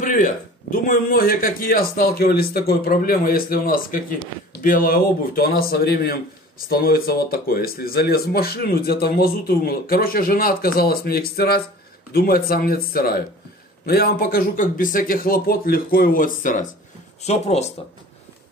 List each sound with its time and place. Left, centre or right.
0.0 s a man's voice: left